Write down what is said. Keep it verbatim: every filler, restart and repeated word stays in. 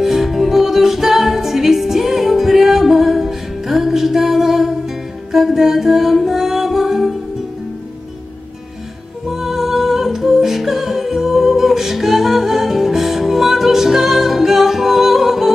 Буду ждать вестей упрямо, как ждала когда-то мама. Матушка Любушка, матушка голубушка.